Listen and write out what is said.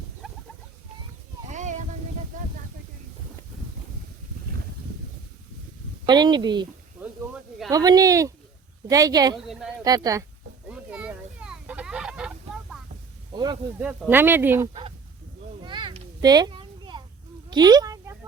বনি নিবি? বনি যাই গে, টাটা। নামিয়ে দিম তে কি?